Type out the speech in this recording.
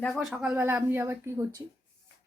দেখো সকালবেলা আমি আবার কি করছি।